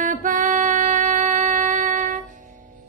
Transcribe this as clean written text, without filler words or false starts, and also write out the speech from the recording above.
Pa.